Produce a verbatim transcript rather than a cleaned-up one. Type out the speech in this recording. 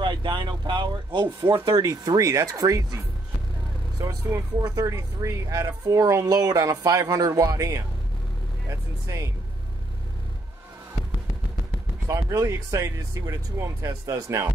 Dyno power. Oh, four thirty-three. That's crazy. So it's doing four thirty-three at a four ohm load on a five hundred watt amp. That's insane. So I'm really excited to see what a two ohm test does now.